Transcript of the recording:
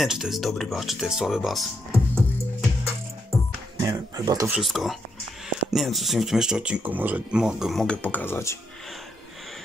Nie wiem, czy to jest dobry bas, czy to jest słaby bas. Nie wiem, chyba to wszystko. Nie wiem, co w tym jeszcze odcinku mogę pokazać.